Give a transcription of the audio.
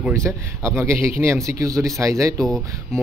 কৰিছে। আপোনালোকে সেইখিনি MCQs যদি চাই যায়, তো।